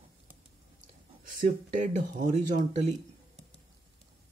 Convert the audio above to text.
Shifted horizontally.